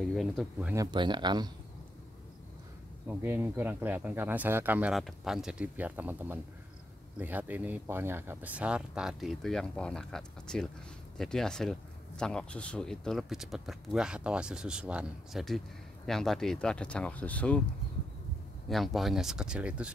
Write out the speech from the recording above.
Yuen itu buahnya banyak kan. Mungkin kurang kelihatan karena saya kamera depan, jadi biar teman-teman lihat ini pohonnya agak besar, tadi itu yang pohon agak kecil. Jadi hasil cangkok susu itu lebih cepat berbuah atau hasil susuan. Jadi yang tadi itu ada cangkok susu yang pohonnya sekecil itu.